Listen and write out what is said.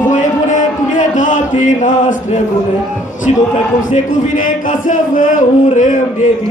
Voie bună, cum e datina străbună, și după cum se cuvine, ca să vă urăm de bine.